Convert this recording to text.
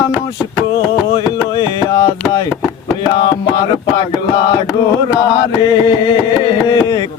মানুষ কই লইয়া যায় ওই আমার পাগলা গোরা রে।